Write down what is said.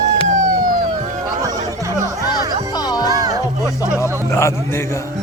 난 내가.